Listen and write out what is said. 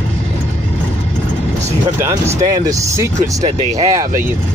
So you have to understand the secrets that they have, and you